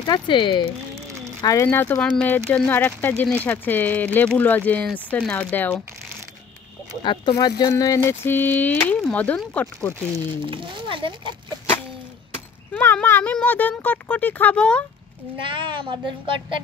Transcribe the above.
ঠিক আছে। আরে নাও, তোমার মেয়ের জন্য আর একটা জিনিস আছে, লেবু লজেন্স, নাও দাও। আর তোমার জন্য এনেছি মদন কটকটি। মদন কটকটি। মামা, আমি মদন কটকটি খাবো। না, মদন কটকটি।